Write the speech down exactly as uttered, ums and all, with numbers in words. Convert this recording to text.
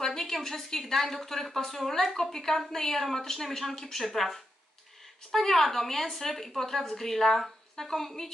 Składnikiem wszystkich dań, do których pasują lekko pikantne i aromatyczne mieszanki przypraw. Wspaniała do mięs, ryb i potraw z grilla. Znakomicie.